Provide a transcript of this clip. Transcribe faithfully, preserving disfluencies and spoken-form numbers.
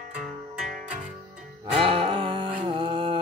Ah.